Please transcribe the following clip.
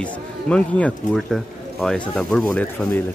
Manguinha curta. Ó, essa da borboleta, família.